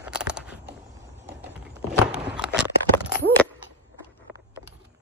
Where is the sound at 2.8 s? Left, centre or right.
Centre.